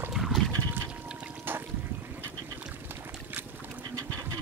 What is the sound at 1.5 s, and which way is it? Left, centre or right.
Boat, right.